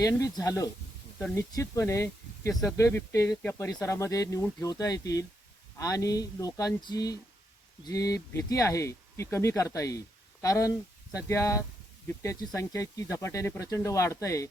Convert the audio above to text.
कार्यान्वित झालं तर निश्चितपणे ते सगळे बिबटे त्या परिसरामध्ये नेऊन ठेवता येतील आणि लोकांची जी भीती आहे ती कमी करता येईल. कारण सध्या बिबट्याची संख्या इतकी झपाट्याने प्रचंड वाढत आहे.